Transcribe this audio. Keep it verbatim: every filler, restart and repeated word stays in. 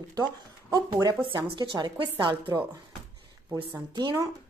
Tutto, oppure possiamo schiacciare quest'altro pulsantino.